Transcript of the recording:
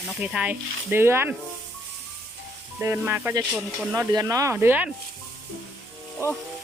น้องเพไทยเดือน เดินมาก็จะชนคนเนาะเดือนเนาะเดือน โอ้